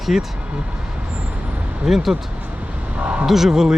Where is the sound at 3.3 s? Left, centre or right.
Centre.